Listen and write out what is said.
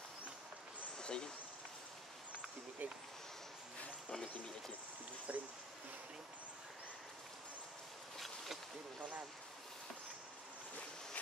ស្អីគេជីមីអេមិនជីមីអេជាព្រីមព្រីមព្រីមដុល្លារ។